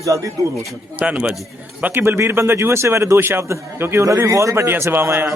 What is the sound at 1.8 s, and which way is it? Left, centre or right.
Speech, right.